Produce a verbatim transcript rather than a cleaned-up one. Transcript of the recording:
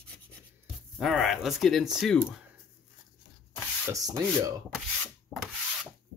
All right, let's get into the Slingo.